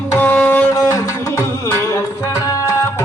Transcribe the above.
പോണതിൽ. ലക്ഷണ.